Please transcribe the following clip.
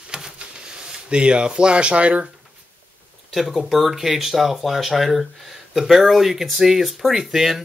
The flash hider, typical birdcage style flash hider. The barrel, you can see, is pretty thin.